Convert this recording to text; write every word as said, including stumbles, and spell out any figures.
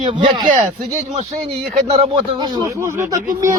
Яке? Сидіть в машині, їхати на роботу. А что, сложно документы?